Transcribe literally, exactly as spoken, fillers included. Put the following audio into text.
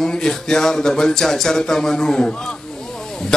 اختیار د بل چا چرته منو.